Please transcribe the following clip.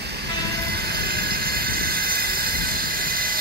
(no speech)